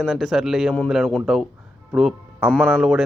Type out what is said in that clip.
ఏంటంటే సర్లే ఏముందిలే అనుకుంటావు. ఇప్పుడు అమ్మ నాన్నలు కూడా.